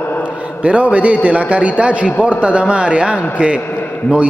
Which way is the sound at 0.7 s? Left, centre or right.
Right.